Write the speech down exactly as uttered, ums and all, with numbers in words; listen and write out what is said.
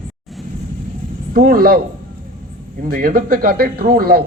True love. இந்த எடுத்துக்காட்டே true love.